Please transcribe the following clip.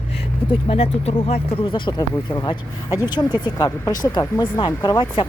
Будуть мене тут ругати, кажу, за що тебе будуть ругати? А дівчонки ці кажуть, прийшли, кажуть, ми знаємо, кровать ця.